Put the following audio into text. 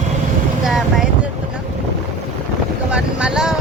ఇంకా బయలుదేరుతున్నాం. ఇంకా మళ్ళా.